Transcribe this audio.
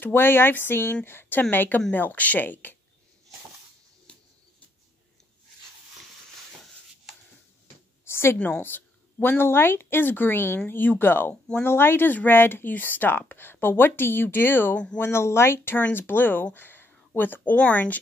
Way I've seen to make a milkshake. Signals. When the light is green, you go. When the light is red, you stop. But what do you do when the light turns blue with orange?